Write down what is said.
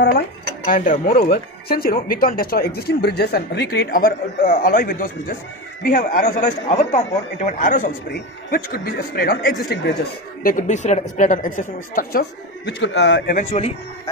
Alloy. And moreover, since we can't destroy existing bridges and recreate our alloy with those bridges, we have aerosolized our compound into an aerosol spray, which could be sprayed on existing bridges. They could be spread on existing structures, which could eventually